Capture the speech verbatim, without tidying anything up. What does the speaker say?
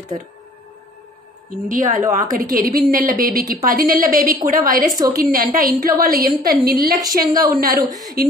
ఇండియాలో ఆఖరికి ఎనిమిది నెలల బేబీకి, పది నెలల బేబీకి కూడా వైరస్ సోకింది అంటే ఇంట్లో వాళ్ళు ఎంత నిర్లక్ష్యంగా ఉన్నారు.